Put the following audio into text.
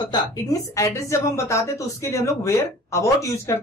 पता, it means address जब हम बताते हैं तो उसके लिए हम लोग where about use करते।